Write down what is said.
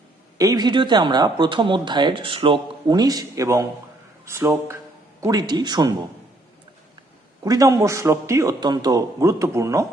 এই ভিডিওতে আমরা প্রথম অধ্যায়ের শ্লোক 19 এবং শ্লোক 20টি শুনব। 20 নম্বর শ্লোকটি অত্যন্ত গুরুত্বপূর্ণ।